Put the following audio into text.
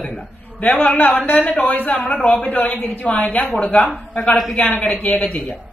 ഇതേപോലുള്ള അവന്റെ തന്നെ ടോയ്സ് നമ്മൾ ഡ്രോപ്പ് it പറഞ്ഞ് തിരിച്ചു വാങ്ങിക്കാൻ കൊടുക്കാം, കളിപ്പിക്കാനൊക്കെ ഇടയ്ക്കൊക്കെ ചെയ്യാം.